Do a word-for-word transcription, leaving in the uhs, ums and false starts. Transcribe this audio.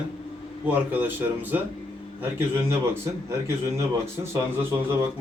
Bu arkadaşlarımıza herkes önüne baksın, herkes önüne baksın, sağınıza solunuza bakma.